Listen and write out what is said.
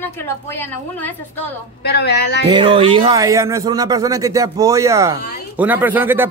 Que lo apoyan a uno, eso es todo. Pero véala. Pero hija, ella no es solo una persona que te apoya. Una persona que te